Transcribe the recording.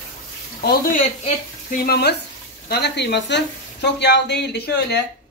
Olduğu et kıymamız, dana kıyması çok yağlı değildi. Şöyle.